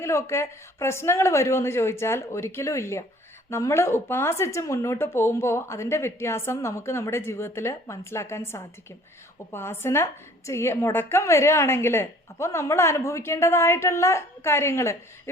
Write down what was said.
എന്തെങ്കിലുമൊക്കെ പ്രശ്നങ്ങൾ വരുമോ ചോദിച്ചാൽ ഒരിക്കലും ഇല്ല. നമ്മൾ ഉപാസിച്ച് മുന്നോട്ട് പോകുമ്പോൾ അതിന്റെ വ്യത്യാസം നമുക്ക് നമ്മുടെ ജീവിതത്തിൽ മനസ്സിലാക്കാൻ സാധിക്കും. ഉപാസന മുടക്കം വരികയാണെങ്കിൽ അപ്പോൾ നമ്മൾ അനുഭവിക്കേണ്ടതായിട്ടുള്ള കാര്യങ്ങൾ.